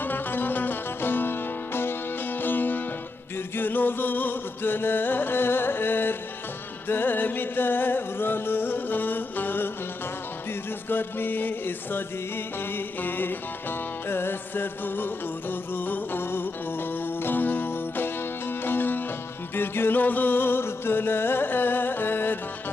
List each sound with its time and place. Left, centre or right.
0.0 s music: left
10.8 s music: left